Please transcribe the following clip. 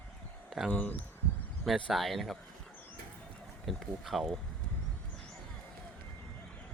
ทาง แม่สายนะครับ เป็นภูเขา